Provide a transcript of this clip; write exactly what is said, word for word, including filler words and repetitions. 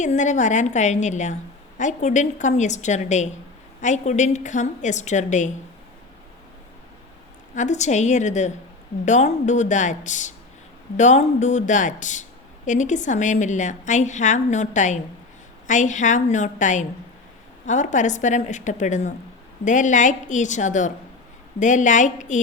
ഇന്നലെ വരാൻ കഴിഞ്ഞില്ല. I couldn't come yesterday. I couldn't come yesterday. അത് ചെയ്യരുത്. Don't do that. Don't do that. എനിക്ക് സമയമില്ല. I have no time. I have no time. അവർ പരസ്പരം ഇഷ്ടപ്പെടുന്നു. They like each other. They like.